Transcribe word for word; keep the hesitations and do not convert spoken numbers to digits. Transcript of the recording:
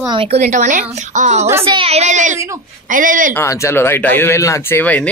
మనం ఎక్కువ తింటామని. ఆ, వస్తే ఐదు ఐదు వేలు, ఐదు ఐదు వేలు. ఆ, చలో రైట్, ఐదు వేలు నాకు సేవ్ అయింది.